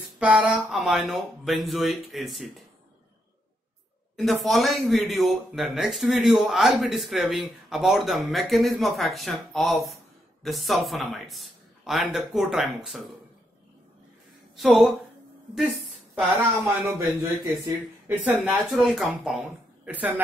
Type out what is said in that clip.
Para-aminobenzoic acid. In the following video, the next video, I'll be describing about the mechanism of action of the sulfonamides and the cotrimoxazole. So this para-aminobenzoic acid, it's a natural compound. It's a